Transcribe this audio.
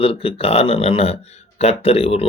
காரணம் என்னன்னா, கர்த்தர் இவர்கள்.